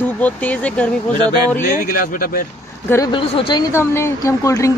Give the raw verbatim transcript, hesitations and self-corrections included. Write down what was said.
धूप बहुत तेज़ है, गर्मी बहुत ज़्यादा हो रही है। गिलास बेटा बैठ। घर में बिल्कुल सोचा ही नहीं था हमने कि हम कोल्ड ड्रिंक।